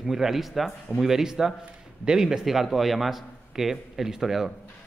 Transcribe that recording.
Muy realista o muy verista, debe investigar todavía más que el historiador.